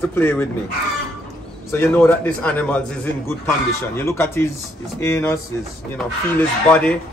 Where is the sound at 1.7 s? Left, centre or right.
Centre.